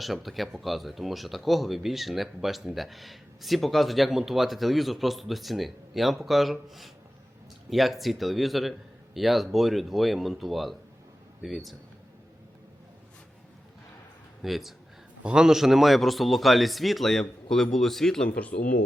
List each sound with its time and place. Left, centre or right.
0.0 s speech: centre
14.4 s speech: centre
18.3 s speech: centre